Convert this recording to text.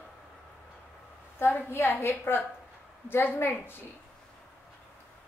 तर ही आहे प्रत जजमेंटची.